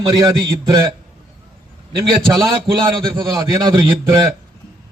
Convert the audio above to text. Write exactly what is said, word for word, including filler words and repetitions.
ಮರ್ಯಾದೆ ಇದ್ರೆ, ನಿಮ್ಗೆ ಛಲ ಕುಲ ಅನ್ನೋದಿರ್ತದಲ್ಲ, ಅದೇನಾದ್ರೂ ಇದ್ರೆ.